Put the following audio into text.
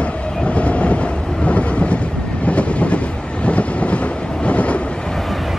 (no speech)